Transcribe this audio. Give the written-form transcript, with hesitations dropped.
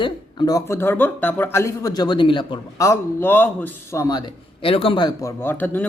আমরা ওয়াকফ ধরবো, তারপর আলিফের উপর জবর দিয়ে মিলা পড়বো, আল্লাহুস সামাদ, এরকমভাবে পড়বো। অর্থাৎ নুনের।